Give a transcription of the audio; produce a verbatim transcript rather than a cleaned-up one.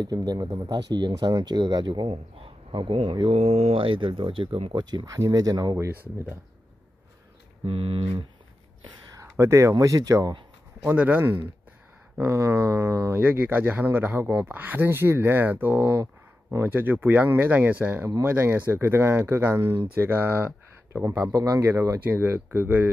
좀 되는 것 같으면 다시 영상을 찍어 가지고 하고, 요 아이들도 지금 꽃이 많이 맺어 나오고 있습니다. 음, 어때요? 멋있죠? 오늘은 어, 여기까지 하는 걸 하고 빠른 시일 내에 또 어, 저쪽 부양 매장에서 매장에서 그동안 그간 제가 조금 반복 관계로 지금 그, 그걸.